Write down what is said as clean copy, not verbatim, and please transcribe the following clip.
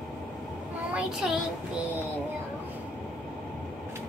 Oh, my tanky.